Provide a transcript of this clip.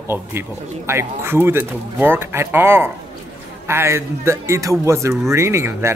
of people. I couldn't walk at all. And it was raining that